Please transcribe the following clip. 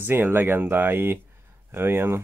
Zane legendái, ilyen.